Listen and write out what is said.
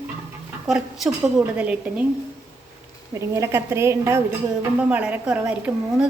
കുറച്ചുപ്പ് കൂടുതലിട്ടിന്. മുരിങ്ങയിലൊക്കെ അത്രയേ ഉണ്ടാവും. ഇത് വേകുമ്പം വളരെ കുറവായിരിക്കും. 3.